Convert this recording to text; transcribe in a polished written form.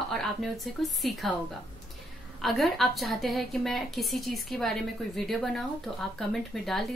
और आपने उससे कुछ सीखा होगा। अगर आप चाहते हैं कि मैं किसी चीज के बारे में कोई वीडियो बनाऊं तो आप कमेंट में डाल।